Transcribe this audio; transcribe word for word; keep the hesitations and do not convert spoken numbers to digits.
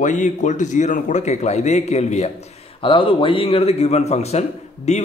Y equal to ஜீரோன்னு கூட கேட்கலாம் இதே கேள்வியை. அதாவது ஒய்ங்கிறது given function, D.